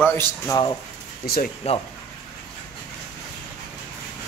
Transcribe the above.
Gross. No. DC, no.